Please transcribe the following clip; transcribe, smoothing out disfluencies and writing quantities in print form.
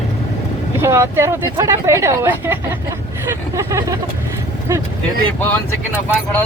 અત્યાર સુધી થોડા પડ્યા હોય. તેથી પવન ચક્કીના પાંખડા.